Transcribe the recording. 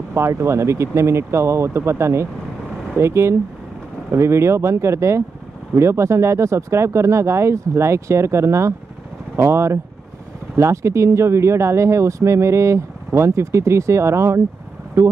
Part 1। अभी कितने minute का हुआ वो तो पता नहीं, लेकिन अभी वीडियो बंद करते हैं। वीडियो पसंद आए तो सब्सक्राइब करना guys, like share करना। और लास्ट के 3 जो वीडियो डाले हैं उसमें मेरे 153 से अराउंड।